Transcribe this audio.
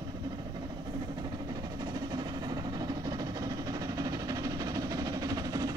(no speech)